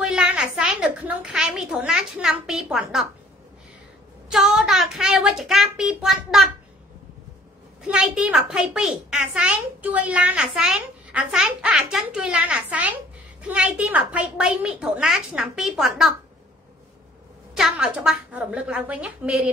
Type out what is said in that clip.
ឡានអាសែននៅក្នុងខែមិថុនាឆ្នាំ2010 ចូលដល់ខែវិច្ឆិកា2010 ថ្ងៃទី22 អាសែនជួយឡានអាសែនអាសែនអាចិនជួយឡានអាសែនថ្ងៃទី23មិថុនាឆ្នាំ2010។ ចាំឲ្យច្បាស់ រំលឹកឡើងវិញណាមេរៀន។